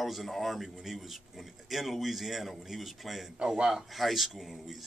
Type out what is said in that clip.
I was in the Army when he was in Louisiana when he was playing. Oh wow! High school in Louisiana.